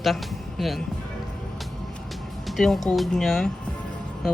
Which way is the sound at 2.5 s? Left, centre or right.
Centre.